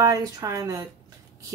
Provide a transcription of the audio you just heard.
Somebody's trying to